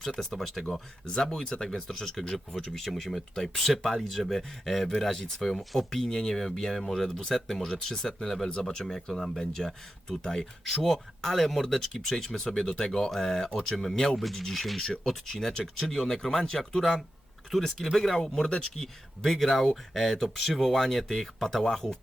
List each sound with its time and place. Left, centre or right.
0.0 s speech: centre
8.4 s speech: centre
18.2 s speech: centre
19.3 s speech: centre